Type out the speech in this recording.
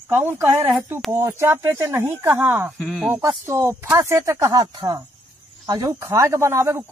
कौन कहे रहे तू पोचा पेच नहीं कहा, ओका सोफा सेट कहा था। और जो खाए के बनावे के।